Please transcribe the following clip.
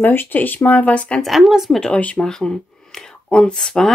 Möchte ich mal was ganz anderes mit euch machen. Und zwar